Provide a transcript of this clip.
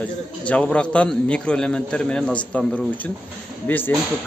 Жалбырактан микроэлементтер менен азыктандыруу үчүн биз НПК.